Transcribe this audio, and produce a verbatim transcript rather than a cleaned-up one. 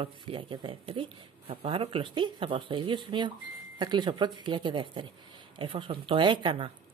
Πρώτη θηλιά και δεύτερη, θα πάρω κλωστή, θα πάω στο ίδιο σημείο, θα κλείσω πρώτη θηλιά και δεύτερη. Εφόσον το έκανα.